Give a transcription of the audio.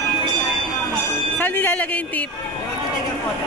Saan nilalagay yung tip?